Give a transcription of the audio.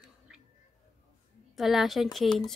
Wala siyang chain.